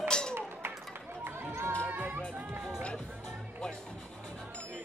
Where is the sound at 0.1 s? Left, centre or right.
Left.